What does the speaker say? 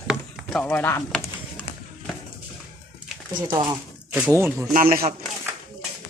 900 ล้าน ไปใส่ต่อ ไปพูน นำเลยครับ